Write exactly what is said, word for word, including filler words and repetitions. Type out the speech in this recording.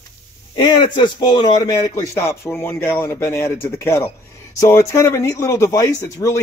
And it says full and automatically stops when one gallon have been added to the kettle. So it's kind of a neat little device. It's really